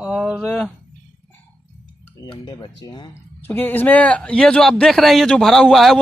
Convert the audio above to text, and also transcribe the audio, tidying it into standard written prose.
और ये अंडे बच्चे हैं, क्योंकि इसमें ये जो आप देख रहे हैं, ये जो भरा हुआ है वो।